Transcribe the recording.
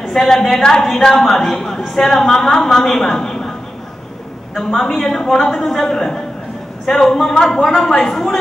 சில டேடா கிடா மாதிரி, சில மாமா மம்மி மாதிரி. இந்த மம்மி என்று போனதுக்கு சொல்ற, சில உம்மம்மா போன மாதிரி சூடு.